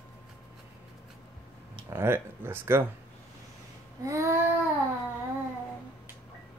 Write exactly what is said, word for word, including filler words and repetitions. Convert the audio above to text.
All right, let's go. Ah.